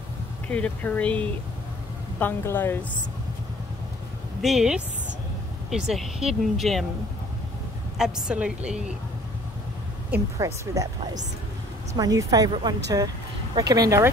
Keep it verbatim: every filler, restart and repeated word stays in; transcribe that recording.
Kuta Puri Bungalows. This is a hidden gem. Absolutely impressed with that place. It's my new favourite one to recommend, I reckon.